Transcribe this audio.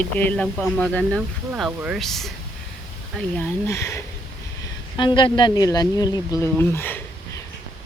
Kaya lang po ang magandang flowers. Ayan. Ang ganda nila, newly bloom.